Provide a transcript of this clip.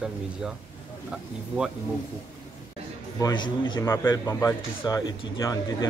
Media à Ivoire Immo Group. Bonjour, je m'appelle Bamba Drissa, étudiant en deuxième.